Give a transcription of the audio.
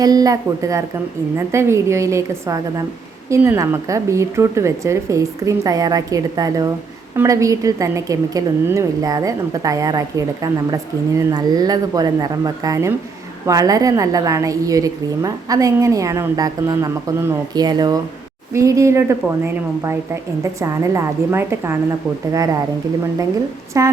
എല്ലാ കൂട്ടുകാർക്കും ഇന്നത്തെ വീഡിയോയിലേക്ക് സ്വാഗതം. ഇന്ന് നമുക്ക് ബീട്രൂട്ട് വെച്ചൊരു ഫേസ് ക്രീം തയ്യാറാക്കിയെടുത്താലോ? നമ്മുടെ വീട്ടിൽ തന്നെ കെമിക്കൽ ഒന്നുമില്ലാതെ നമുക്ക് തയ്യാറാക്കിയെടുക്കാം. നമ്മുടെ സ്കിന്നിന് നല്ലതുപോലെ നിറം വെക്കാനും വളരെ നല്ലതാണ് ഈ ഒരു ക്രീം. അതെങ്ങനെയാണ് ഉണ്ടാക്കുന്നത് നമുക്കൊന്ന് നോക്കിയാലോ? വീഡിയോയിലോട്ട് പോകുന്നതിന് മുമ്പായിട്ട് എന്റെ ചാനൽ ആദ്യമായിട്ട് കാണുന്ന കൂട്ടുകാരാരെങ്കിലും ഉണ്ടെങ്കിൽ ചാനൽ